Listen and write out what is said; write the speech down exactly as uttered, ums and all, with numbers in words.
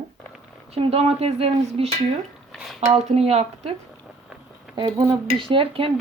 Şimdi domateslerimiz pişiyor. Altını yaktık. Bunu pişerken.